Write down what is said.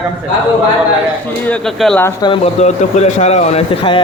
কাকা লাস্ট আমি বদ্ধ করে সারা অনায়াসে খায়।